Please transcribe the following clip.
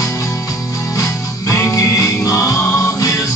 Making all his